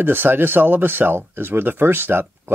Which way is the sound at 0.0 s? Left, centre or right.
Right.